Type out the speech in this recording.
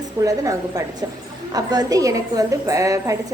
ஸ்கூலில் தான் நாங்கள் படித்தோம். அப்போ வந்து எனக்கு வந்து படித்த.